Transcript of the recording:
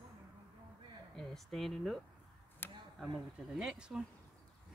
And it's standing up. I move it to the next one.